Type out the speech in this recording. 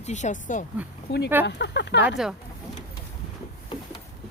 지셨어. 보니까. 맞아.